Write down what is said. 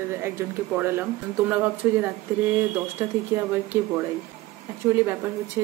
একজনকে পড়ালাম। তোমরা ভাবছো যে রাত্রে 10টা থেকে আবার কে পড়াই? অ্যাকচুয়ালি ব্যাপার হচ্ছে।